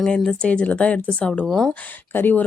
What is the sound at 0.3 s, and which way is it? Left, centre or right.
Speech, centre.